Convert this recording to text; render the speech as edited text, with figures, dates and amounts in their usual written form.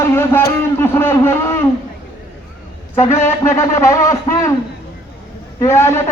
हे जाईल, दुसरं येईल, सगळे एकमेकाचे भाऊ असतील. ते आले.